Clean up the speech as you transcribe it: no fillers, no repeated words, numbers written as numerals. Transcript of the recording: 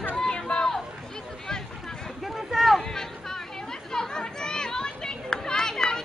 Get this out.